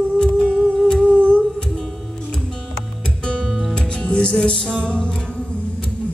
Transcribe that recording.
So is there some?